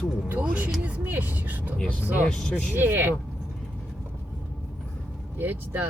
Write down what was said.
Tu może. Tu się nie zmieścisz. To Nie no co? zmieszczę się w Gdzie? to. Jedź dalej.